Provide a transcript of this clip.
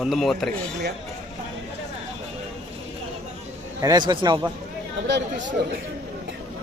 1.30. ఏం వేసుకొచ్చినావు? అప్పుడే అడిగి.